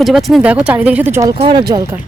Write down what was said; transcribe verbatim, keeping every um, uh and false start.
খুঁজে পাচ্ছি না। দেখো চারিদিকে শুধু জলকর আর জলকর।